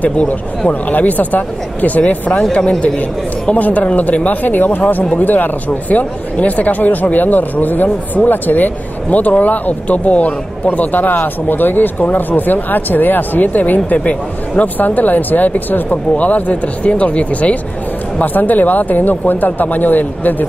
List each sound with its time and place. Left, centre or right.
0.0 s speech: left
3.5 s speech: left
13.8 s speech: left
18.2 s speech: left